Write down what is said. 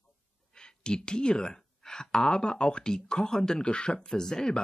Die Tiere, aber auch die kochenden Geschöpfe selber.